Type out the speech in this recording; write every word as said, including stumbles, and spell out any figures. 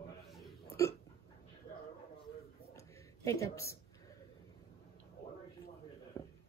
Hiccups.